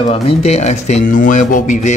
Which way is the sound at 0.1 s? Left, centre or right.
Left.